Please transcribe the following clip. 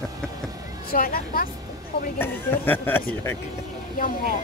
So that's probably going to be good. Yeah, I'm hot.